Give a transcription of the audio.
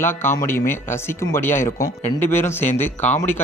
எல்லா காமெடியுமே ரசிக்கும்படியாக இருக்கும். ரெண்டு பேரும் சேர்ந்து காமெடி.